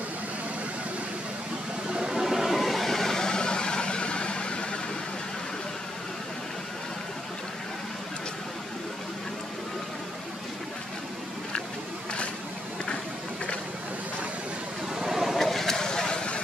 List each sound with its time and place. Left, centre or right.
2.0 s vehicle: centre; by 4.6 s left
15.0 s vehicle: centre
15.3 s a sound: centre